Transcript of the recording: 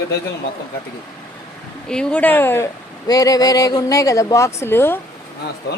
డజన్లు మొత్తం కట్టకి. ఇవి కూడా వేరే వేరేగా ఉన్నాయి కదా బాక్సులు.